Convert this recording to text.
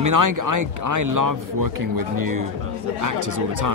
I mean, I love working with new actors all the time.